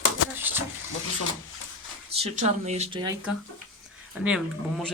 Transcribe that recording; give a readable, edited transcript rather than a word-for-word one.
Bo tu są trzy czarne jeszcze jajka. A nie wiem, bo może.